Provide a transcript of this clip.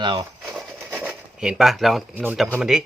เรา เห็นปะเรานนท์จับขึ้นมาดิ